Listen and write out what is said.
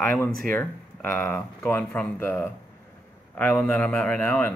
Islands here, going from the island that I'm at right now and